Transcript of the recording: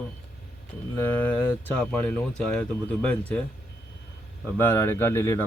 ને ચા પાણીનું છે, અહીંયા તો બધું બંધ છે. બહાર આડે ગાડી લઈને.